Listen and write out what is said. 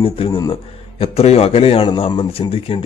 നിന്ന് എത്രയോ അകലെയാണ് നാം എന്ന് ചിന്തിക്കേണ്ടി.